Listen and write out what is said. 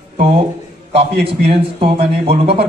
तो काफ़ी एक्सपीरियंस तो मैं नहीं बोलूँगा, पर।